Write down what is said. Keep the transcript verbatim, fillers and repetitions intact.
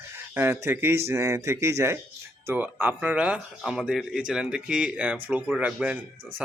থেকেই থেকেই যায়। তো আপনারা আমাদের এই চ্যানেলটাকে ফলো করে রাখবেন।